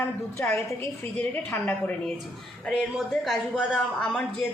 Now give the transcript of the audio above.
আমি দুধটা আগে থেকেই ফ্রিজে রেখে ঠান্ডা করে নিয়েছি। আর এর মধ্যে কাজু বাদাম, আমার যে।